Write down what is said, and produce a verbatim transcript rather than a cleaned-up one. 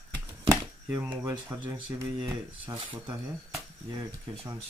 ये mobile charging से भी ये चार्ज होता है। ये कैश ऑन।